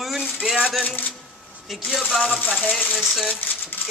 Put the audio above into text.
Grün werden regierbare Verhältnisse.